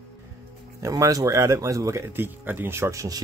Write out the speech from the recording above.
And might as well add it, might as well look at the instruction sheet.